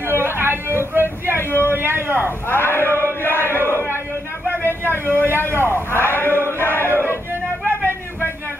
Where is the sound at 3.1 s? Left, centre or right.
Left.